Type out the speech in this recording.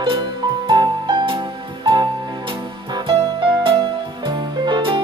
(no speech)